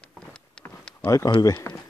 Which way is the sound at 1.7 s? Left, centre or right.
Left.